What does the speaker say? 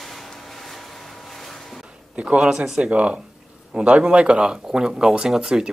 で、桑原先生がもうだいぶ前からここが汚染が強いって。